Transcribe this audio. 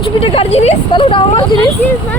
টুপিটা কার জিনিস? তাহলে ওটা আমার জিনিস।